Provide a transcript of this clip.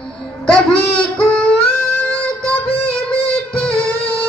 कभी कुआं कभी मिट्टी।